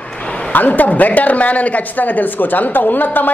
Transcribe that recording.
అంత better man అని ఖచ్చితంగా తెలుసుకోవచ్చు. అంత ఉన్నతమైన.